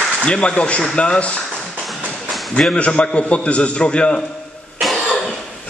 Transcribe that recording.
Nie ma go wśród nas. Wiemy, że ma kłopoty ze zdrowia.